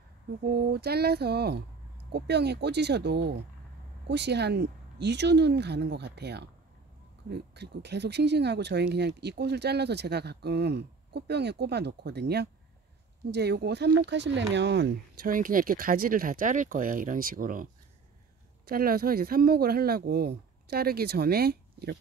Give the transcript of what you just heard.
요거 잘라서 꽃병에 꽂으셔도 꽃이 한 2주는 가는 것 같아요. 그리고 계속 싱싱하고 저희는 그냥 이 꽃을 잘라서 제가 가끔 꽃병에 꼽아 놓거든요. 이제 요거 삽목 하시려면 저희는 그냥 이렇게 가지를 다 자를 거예요. 이런 식으로 잘라서 이제 삽목을 하려고 자르기 전에 이렇게.